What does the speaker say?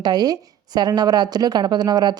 ఉంటాయి. శరన్నవరాత్రులు, గణపతి నవరాత్రులు.